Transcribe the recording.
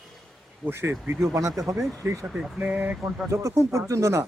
বসে ভিডিও বানাতে হবে। সেই সাথে যতক্ষণ পর্যন্ত না।